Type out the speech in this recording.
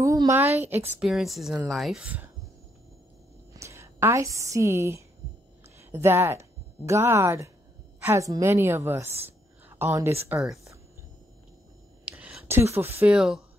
Through my experiences in life, I see that God has many of us on this earth to fulfill